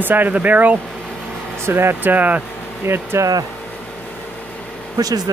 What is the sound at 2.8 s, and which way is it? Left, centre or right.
Speech, right.